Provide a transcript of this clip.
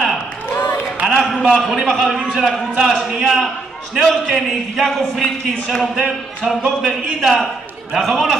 אנחנו באחרונים החביבים של הקבוצה השנייה, שניאור קניג, יעקב פרידקיס, שלום דובר עידה, ואחרון.